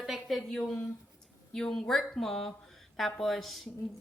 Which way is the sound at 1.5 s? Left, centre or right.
Centre.